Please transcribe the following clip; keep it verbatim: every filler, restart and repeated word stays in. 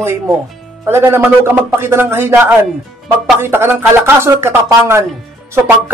Mo. Talaga naman huwag kang magpakita ng kahinaan, magpakita ka ng kalakasan at katapangan. So pag